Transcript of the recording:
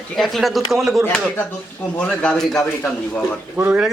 1 litre দুধ কমালে গরু ফেরত। 1 লিটার দুধ কম হলে গাভীর রিটার্ন নিবো আবার। গরু এটা।